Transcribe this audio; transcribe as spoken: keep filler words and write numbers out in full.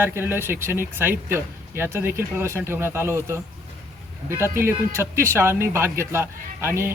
केलेलं शैक्षणिक साहित्य याचं देखील प्रदर्शन ठेवण्यात आलं होतं. बीटातील एकूण छत्तीस शाळांनी भाग घेतला आणि.